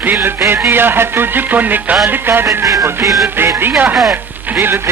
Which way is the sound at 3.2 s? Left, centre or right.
Right.